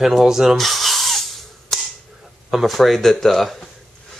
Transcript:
Pinholes in them. I'm afraid that